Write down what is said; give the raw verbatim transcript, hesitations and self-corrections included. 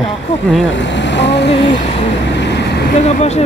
Tako. Nije. Ali ja ga baš ne.